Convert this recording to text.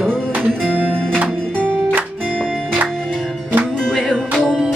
上を。